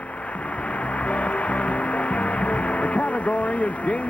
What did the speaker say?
The category is Game.